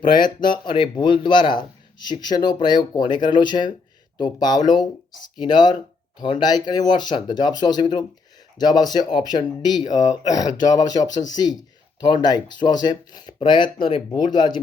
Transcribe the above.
પ્રયત્ન અને ભૂલ દ્વારા શિક્ષણનો પ્રયોગ કોણે કરેલો છે? તો પાવલોવ, સ્કિનર, થોર્નડાઇક અને વોટસન. તો જવાબ શું આવશે મિત્રો? જવાબ આવશે ઓપ્શન ડી, જવાબ આવશે ઓપ્શન સી, થોર્નડાઇક. શું આવશે? પ્રયત્ન અને ભૂલ દ્વારા જે.